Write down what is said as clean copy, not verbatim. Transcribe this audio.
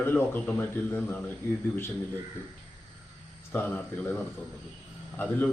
Local കമ്മിറ്റിയിൽ നിന്നാണ് ഈ ഡിവിഷനിലേക്ക് സ്ഥാനാർത്ഥികളെ നടത്തുന്നത്. അതിലൊരു